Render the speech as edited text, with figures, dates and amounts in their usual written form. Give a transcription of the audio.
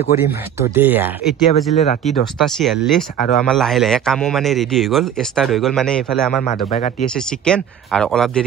কৰিম। তো দে আৰু এতিয়া বাজিলে ৰাতি 10টা 46 আৰু আমাৰ লাহে লাহে কামো মানে ৰেডি হৈ গ'ল, ষ্টাৰ্ট হৈ গ'ল। মানে এইফালে আমাৰ মাধৱ ভাই কাটি আছে চিকেন আৰু অলপ দেৰি।